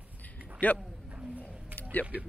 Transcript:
Yep.